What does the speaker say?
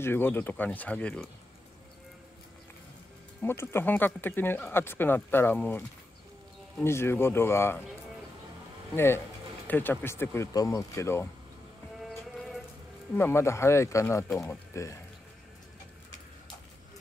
25度とかに下げる。もうちょっと本格的に暑くなったらもう25度がね定着してくると思うけど、今まだ早いかなと思って。